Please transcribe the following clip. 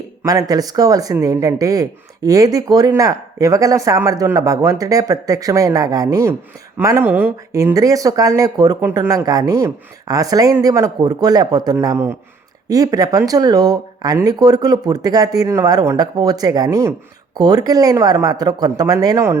మనం తెలుసుకోవాల్సింది ఏంటంటే, ఏది కోరినా ఇవ్వగల సామర్థ్యం ఉన్న భగవంతుడే ప్రత్యక్షమైనా కానీ మనము ఇంద్రియ సుఖాలనే కోరుకుంటున్నాం, కానీ అసలైంది మనం కోరుకోలేకపోతున్నాము. ఈ ప్రపంచంలో అన్ని కోరికలు పూర్తిగా తీరిన వారు ఉండకపోవచ్చే కానీ కోరికలు లేని వారు మాత్రం కొంతమందైనా.